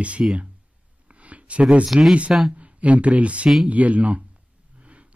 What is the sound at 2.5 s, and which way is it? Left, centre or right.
Speech, right.